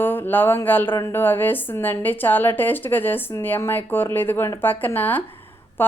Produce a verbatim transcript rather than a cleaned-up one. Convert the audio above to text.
లవంగాలు రెండు అవి వేస్తుందండి. చాలా టేస్ట్గా చేస్తుంది ఈ అమ్మాయి కూరలు. ఇదిగోండి పక్కన.